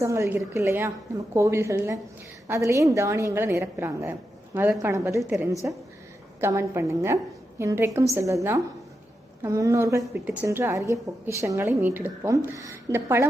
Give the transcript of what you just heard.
இருக்கு இல்லையா நம்ம கோவில்களில், அதுலேயே தானியங்களை நிரப்புறாங்க. அதற்கான பதில் தெரிஞ்ச கமெண்ட் பண்ணுங்கள். இன்றைக்கும் சொல்வதுதான், நம் முன்னோர்கள் விட்டு சென்ற அரிய பொக்கிஷங்களை மீட்டெடுப்போம். இந்த பல.